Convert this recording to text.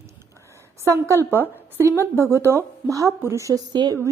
संकल्प श्रीमद्भगवतो महापुरुषस्य.